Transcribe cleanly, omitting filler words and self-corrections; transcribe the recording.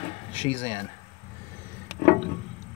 She's in.